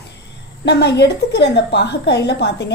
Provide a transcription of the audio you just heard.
நம்ம எடுத்துக்கிற அந்த பாகக்காயில் பார்த்தீங்க.